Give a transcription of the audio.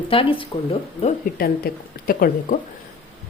ತಾಗಿಸಿಕೊಂಡು ಹಿಟ್ಟನ್ನು ತೆಕ್ಕೊಳ್ಬೇಕು.